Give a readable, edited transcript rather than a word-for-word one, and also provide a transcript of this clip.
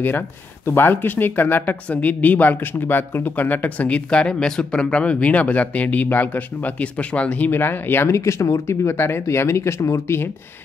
वगैरह। तो बालकृष्ण एक कर्नाटक संगीत, डी बालकृष्ण की बात करूं तो कर्नाटक संगीतकार है, मैसूर परंपरा में वीणा बजाते हैं डी बालकृष्ण। बाकी इस पर सवाल नहीं मिला है। यामिनी कृष्ण मूर्ति भी बता रहे हैं, तो यामिनी कृष्ण मूर्ति है।